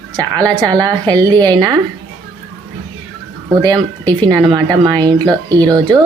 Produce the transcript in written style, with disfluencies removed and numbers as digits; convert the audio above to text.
చాలా చాలా హెల్దీ అయిన ఉదయం టిఫిన్ అనమాట మా ఇంట్లో ఈరోజు.